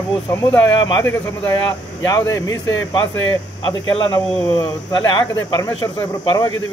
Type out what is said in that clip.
ನಾವು ಸಮುದಾಯ, ಮಾದಿಗ ಸಮುದಾಯ ಯಾವುದೇ ಮೀಸೆ ಪಾಸೆ ಅದಕ್ಕೆಲ್ಲ ನಾವು ತಲೆ ಹಾಕದೆ ಪರಮೇಶ್ವರ್ ಸಾಹೇಬರು ಪರವಾಗಿದ್ದೀವಿ.